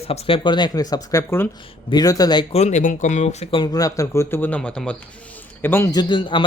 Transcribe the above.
Subscribe করেন, এখনই subscribe করুন, ভিডিওতে লাইক করুন এবং কমেন্ট বক্সে কমেন্ট করুন আপনার গুরুত্বপূর্ণ মতামত। এবং যদি